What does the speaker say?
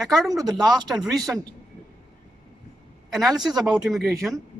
According to the last and recent analysis about immigration,